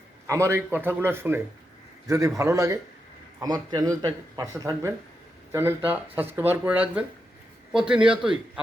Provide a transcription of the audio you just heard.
আমার এই কথাগুলো শুনে যদি ভালো লাগে আমার চ্যানেলটা পাশে থাকবেন, চ্যানেলটা সাবস্ক্রাইব করে রাখবেন। প্রতিনিয়তই।